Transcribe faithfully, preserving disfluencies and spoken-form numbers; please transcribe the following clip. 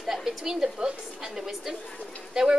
That between the books and the wisdom, there were